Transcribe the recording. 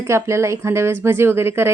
की आपल्याला एखाद्या वेळेस भजी वगैरे करायची.